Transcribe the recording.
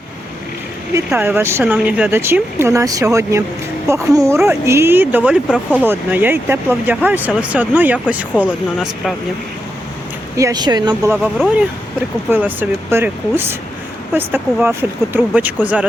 Вітаю вас, шановні глядачі. У нас сьогодні похмуро і доволі прохолодно. Я й тепло вдягаюся, але все одно якось холодно насправді. Я щойно була в Аврорі, прикупила собі перекус. Ось таку вафельку, трубочку зараз.